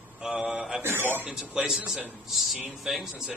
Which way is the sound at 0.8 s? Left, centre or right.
Right.